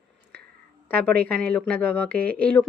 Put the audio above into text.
তারপরে এখানে লোকনাথ বাবাকে, এই লোকনাথ।